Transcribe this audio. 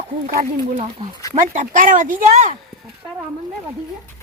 ખૂંખારજીને બોલાવતા. મને તબકારા વધી જા. અત્યારે અમન ને વધી ગયા.